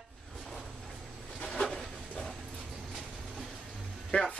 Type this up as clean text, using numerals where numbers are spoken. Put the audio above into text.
I got